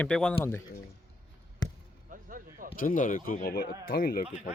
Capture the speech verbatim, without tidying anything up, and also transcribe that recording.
빼고 하는 건데. 전날에 그거 봐봐, 당일날 그거 봐봐.